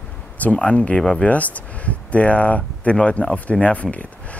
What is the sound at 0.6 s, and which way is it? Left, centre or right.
Speech, left.